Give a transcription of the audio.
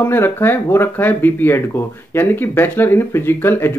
हमने रखा है वो रखा है बीपीएड को, यानी कि bachelor in physical.